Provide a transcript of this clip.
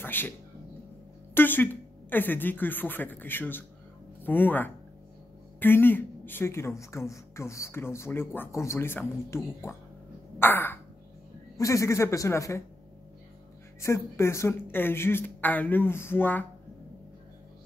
Fâchée. Tout de suite, elle s'est dit qu'il faut faire quelque chose pour punir ceux qui l'ont volé, quoi, qui ont volé sa moto, quoi. Ah! Vous savez ce que cette personne a fait? Cette personne est juste allée voir.